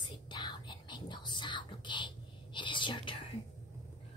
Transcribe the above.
Sit down and make no sound, okay? It is your turn.